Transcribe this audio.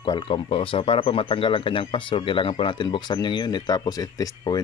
Qualcomm po. So para po matanggal ang kanyang password, kailangan po natin buksan yung unit tapos i-test po.